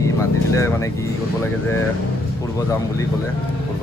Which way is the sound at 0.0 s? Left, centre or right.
Centre.